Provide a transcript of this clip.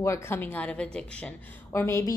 Are coming out of addiction, or maybe